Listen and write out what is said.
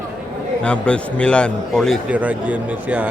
69 Polis Diraja Malaysia.